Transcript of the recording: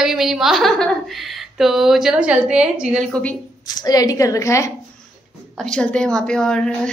अभी मेरी माँ। तो चलो चलते हैं, जीनल को भी रेडी कर रखा है, अभी चलते हैं वहाँ पे और।